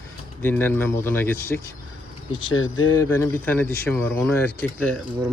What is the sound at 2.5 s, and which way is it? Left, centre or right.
Speech, left.